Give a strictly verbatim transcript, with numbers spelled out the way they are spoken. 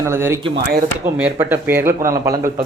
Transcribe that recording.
வரைக்கும் ஆயிரத்துக்கும் மேற்பட்ட பெயர்கள் கொண்ட பழங்கள்.